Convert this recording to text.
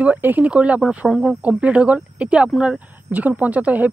এইখিনি কৰিলে আপোনাৰ ফৰ্মখন কমপ্লিট হৈ গ'ল। এতিয়া আপোনাৰ যিখন পঞ্চায়ত হয়, সেই।